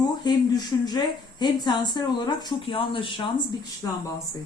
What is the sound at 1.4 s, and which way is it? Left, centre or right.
Speech, centre.